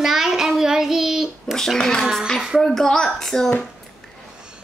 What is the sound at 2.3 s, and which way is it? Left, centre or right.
Speech, centre.